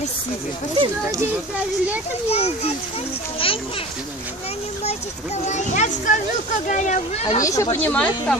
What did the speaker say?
Здесь даже летом ездить. Она не может говорить. Я скажу, когда я вырасту. Они еще понимают, там.